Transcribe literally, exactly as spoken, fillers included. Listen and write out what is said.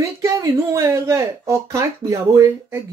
Kemi nu ere ọkan ìpìyàwó.